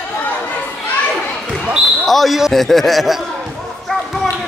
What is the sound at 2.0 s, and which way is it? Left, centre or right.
Speech, centre.